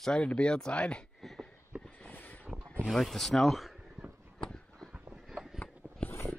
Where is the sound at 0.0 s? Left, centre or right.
Centre.